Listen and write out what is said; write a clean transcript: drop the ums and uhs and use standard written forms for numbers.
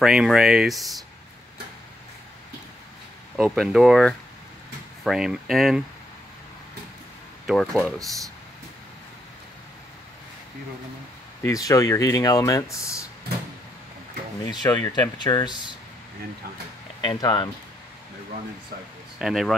Frame raise, open door, frame in, door close. These show your heating elements, and these show your temperatures and time. And time. They run in cycles. And they run.